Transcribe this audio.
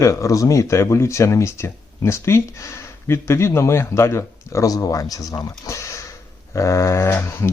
Розумієте, еволюція на місці не стоїть. Відповідно, ми далі розвиваємося з вами.